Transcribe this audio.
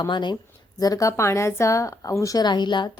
कामा नये. जर का पाण्याचा अंश राहिला.